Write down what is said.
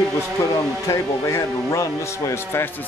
Was put on the table, they had to run this way as fast as